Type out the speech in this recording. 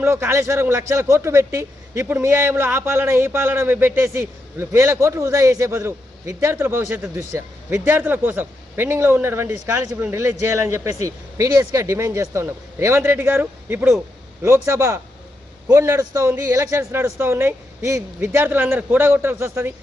కాళేశ్వరం లక్షల కోట్లు పెట్టి ఇప్పుడు మీ హయాంలో ఆ పాలన ఈ పాలన పెట్టేసి వేల కోట్లు వృధా చేసే బదులు విద్యార్థుల భవిష్యత్తు దృష్ట్యా విద్యార్థుల కోసం పెండింగ్లో ఉన్నటువంటి స్కాలర్షిప్లను రిలీజ్ చేయాలని చెప్పేసి పీడిఎస్గా డిమాండ్ చేస్తూ ఉన్నాం. రేవంత్ రెడ్డి గారు, ఇప్పుడు లోక్సభ కోడ్ నడుస్తూ ఉంది, ఎలక్షన్స్ నడుస్తూ ఉన్నాయి. ఈ విద్యార్థులందరూ కూడగొట్టాల్సి వస్తుంది.